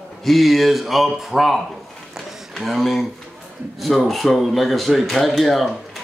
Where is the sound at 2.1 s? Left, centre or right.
Centre.